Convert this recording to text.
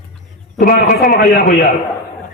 তুমার কসম খাইয়া কইয়ার,